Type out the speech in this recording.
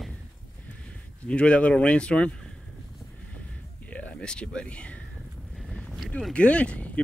Did you enjoy that little rainstorm? Yeah, I missed you, buddy. You're doing good. You're